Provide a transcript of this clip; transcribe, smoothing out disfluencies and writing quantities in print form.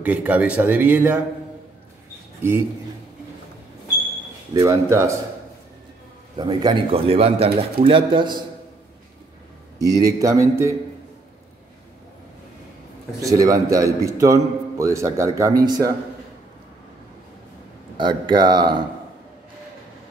Que es cabeza de biela, y levantás, los mecánicos levantan las culatas y directamente se levanta el pistón, podés sacar camisa. Acá.